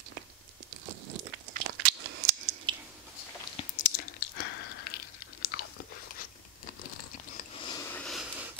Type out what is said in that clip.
(no speech)